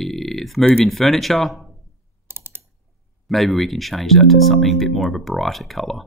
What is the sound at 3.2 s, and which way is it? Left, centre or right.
Speech, centre.